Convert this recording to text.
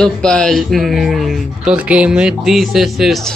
Sopal, ¿por qué me dices eso?